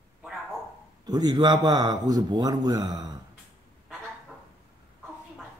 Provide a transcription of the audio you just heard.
뭐라고? 너 이리 와봐. 거기서 뭐 하는 거야? 알았어. 커피.